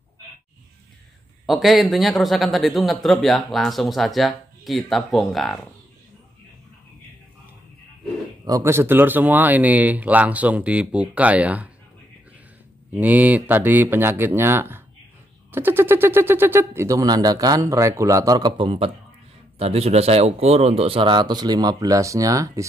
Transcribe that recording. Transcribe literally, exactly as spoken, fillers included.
Oke, intinya kerusakan tadi itu ngedrop ya. Langsung saja kita bongkar. Oke sedulur semua, ini langsung dibuka ya. Ini tadi penyakitnya cet, cet, cet, cet, cet, cet, itu menandakan regulator kebempet. Tadi sudah saya ukur untuk seratus lima belas-nya di